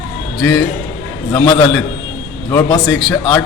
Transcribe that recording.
जे जमा झालेत जवळपास 108.